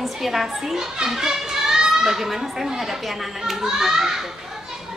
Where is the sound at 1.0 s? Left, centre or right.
Centre.